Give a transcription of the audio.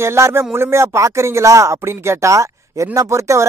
எல்லாருமே முழுமையா பாக்குறீங்களா அப்படின்னு கேட்டா என்னை பொறுத்தவரை.